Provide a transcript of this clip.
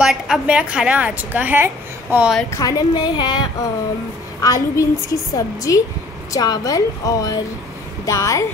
But अब मेरा खाना आ चुका है और खाने में है आलू बीन्स की सब्जी, चावल और दाल।